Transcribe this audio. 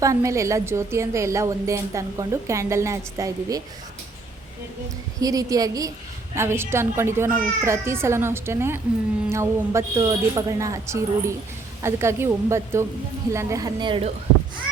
ಅಂದಮೇಲೆ ಎಲ್ಲ ಜ್ಯೋತಿ ಅಂದರೆ ಎಲ್ಲ ಒಂದೇ ಅಂತ ಅಂದ್ಕೊಂಡು ಕ್ಯಾಂಡಲ್ನ ಹಚ್ತಾ ಇದ್ದೀವಿ. ಈ ರೀತಿಯಾಗಿ ನಾವೆಷ್ಟು ಅಂದ್ಕೊಂಡಿದ್ದೀವೋ, ನಾವು ಪ್ರತಿ ಸಲವೂ ಅಷ್ಟೇ, ನಾವು 9 ದೀಪಗಳನ್ನ ಹಚ್ಚಿ ರೂಢಿ. ಅದಕ್ಕಾಗಿ 9 ಇಲ್ಲಾಂದರೆ 12.